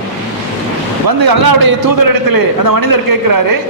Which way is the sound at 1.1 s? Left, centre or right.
Right.